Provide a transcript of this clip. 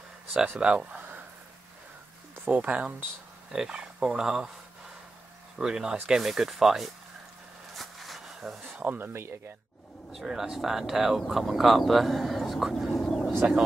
So that's about 4 pounds ish, 4.5. It's really nice, gave me a good fight. On the meat again. It's a really nice fantail common carp there. It's the second